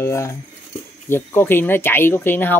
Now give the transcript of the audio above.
Giật có khi nó chạy, có khi nó không.